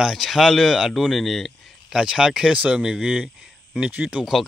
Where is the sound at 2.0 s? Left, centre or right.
Centre.